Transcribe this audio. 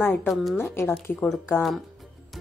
നന്നായിട്ടൊന്ന് ഇളക്കി കൊടുക്കാം.